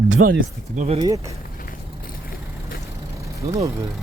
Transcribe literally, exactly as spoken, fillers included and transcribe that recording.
Dwa niestety. Nowy ryjek? No nowy.